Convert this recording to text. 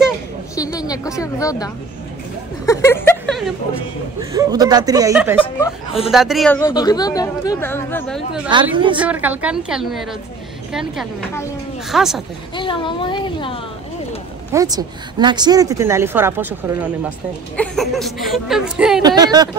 1980. 83 είπες. 83 εγώ. 80, 80, 80, 80. Αλήθεια, σε παρακαλώ, κάνε κι άλλη μια ερώτηση. Κάνε κι άλλη μια ερώτηση. Χάσατε. Έλα, μαμά, έλα, έλα. Έτσι. Να ξέρετε την άλλη φορά πόσο χρονών είμαστε. Το ξέρω, έλα.